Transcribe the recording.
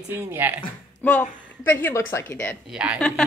18 yet. Well, but he looks like he did. Yeah.